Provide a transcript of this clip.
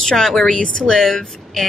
Restaurant where we used to live.